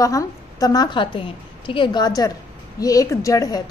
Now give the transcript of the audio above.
हम तना खाते हैं, ठीक है। गाजर ये एक जड़ है।